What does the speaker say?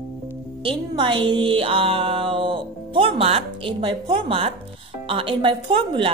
In my formula.